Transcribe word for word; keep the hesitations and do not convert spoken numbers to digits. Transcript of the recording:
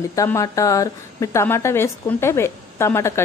టమాటా మీరు టమాటా వేసుకుంటే టమాటా.